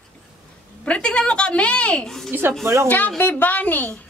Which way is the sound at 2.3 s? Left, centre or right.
Right.